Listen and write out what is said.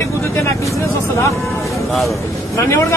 గుద్దితే నాకు ఇన్సూరెన్స్ వస్తుందా? నన్ను ఎవడు?